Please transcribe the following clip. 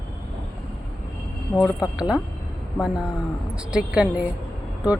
మూడు పక్కల మన స్టిక్ అండి, 2.